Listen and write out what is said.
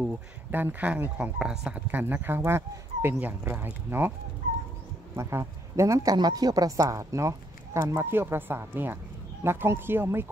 ด้านข้างของปราสาทกันนะคะว่าเป็นอย่างไรเนาะ นะคะดังนั้นการมาเที่ยวปราสาทเนาะการมาเที่ยวปราสาทเนี่ยนักท่องเที่ยวไม่